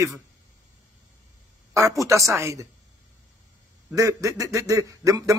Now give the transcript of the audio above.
Or put aside the